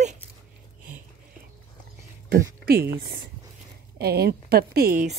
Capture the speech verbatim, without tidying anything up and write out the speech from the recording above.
Puppies. En puppies.